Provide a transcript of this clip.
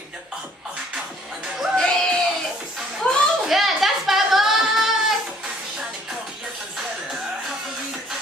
Hey! Oh! Yeah, that's my boy!